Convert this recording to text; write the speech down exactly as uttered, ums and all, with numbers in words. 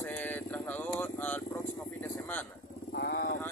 Se trasladó al próximo fin de semana. Ah, Ajá.